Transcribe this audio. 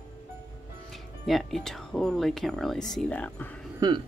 Yeah, you totally can't really see that.